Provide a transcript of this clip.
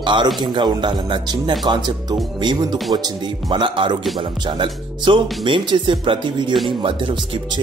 ఆరోగ్యంగా ఉండాలన్న చిన్న కాన్సెప్ట్ తో మీ ముందుకు వచ్చింది మన ఆరోగ్య బలం ఛానల్. సో మేం చేసే ప్రతి వీడియోని మధ్యలో స్కిప్